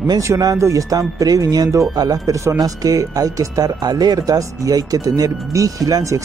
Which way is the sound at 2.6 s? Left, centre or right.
Right.